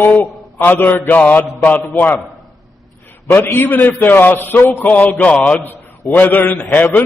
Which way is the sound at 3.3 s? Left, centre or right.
Left.